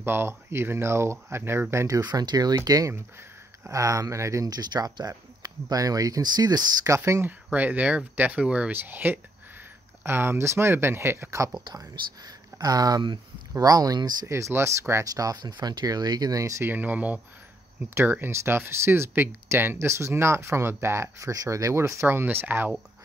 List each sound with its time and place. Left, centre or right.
0.0 s speech: right
1.9 s speech: right
4.5 s speech: right
7.5 s speech: right
11.6 s speech: right
14.2 s speech: right
15.1 s speech: right
16.6 s speech: right
22.0 s speech: right